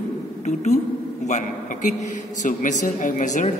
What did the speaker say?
2 to 1. Okay, so I measured.